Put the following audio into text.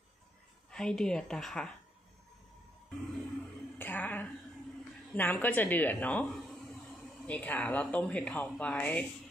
ให้เดือดนะคะ ค่ะ น้ำก็จะเดือดเนาะ นี่ค่ะ เราต้มเห็ดหอมไว้